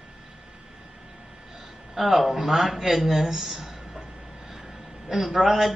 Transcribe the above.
Oh my goodness. In broad